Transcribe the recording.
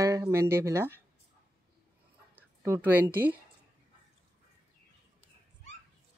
Mandevilla 220।